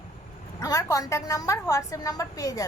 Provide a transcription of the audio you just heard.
আমার contact number, WhatsApp number পেয়ে যাবে।